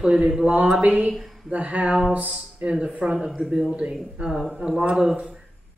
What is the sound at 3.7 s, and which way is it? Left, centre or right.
Speech, right.